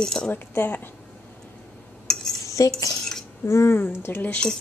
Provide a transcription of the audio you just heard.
But look at that. Thick, delicious.